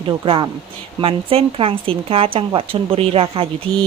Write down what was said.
กิโลกรัม มันเส้นคลังสินค้าจังหวัดชลบุรีราคาอยู่ที่